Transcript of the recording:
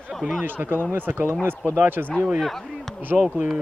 Кулініч на Коломиса, Коломис, подача з лівої, Жовклий.